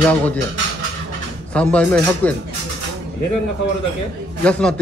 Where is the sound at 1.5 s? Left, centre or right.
Centre.